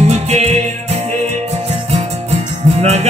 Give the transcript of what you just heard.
Again, yeah. And I